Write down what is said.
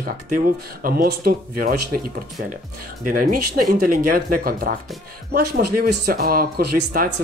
Активów, mostu, wiroczne i portfele. Dynamiczne, inteligentne kontrakty. Masz możliwość korzystać.